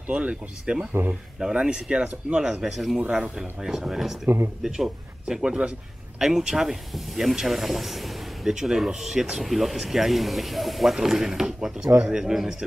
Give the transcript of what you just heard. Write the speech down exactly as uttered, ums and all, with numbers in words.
Todo el ecosistema. Uh-huh. La verdad ni siquiera las, no las ves, es muy raro que las vayas a ver. Este. Uh-huh. De hecho, se encuentran así. Hay mucha ave y hay mucha ave rapaz. De hecho, de los siete zopilotes que hay en México, cuatro viven aquí, cuatro especies de ellas viven en este.